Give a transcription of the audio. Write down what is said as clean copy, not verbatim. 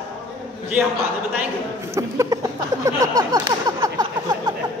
ये हम बाद में बताएंगे।